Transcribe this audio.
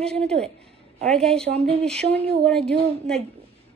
Just gonna do it. Alright guys, so I'm gonna be showing you what I do, like.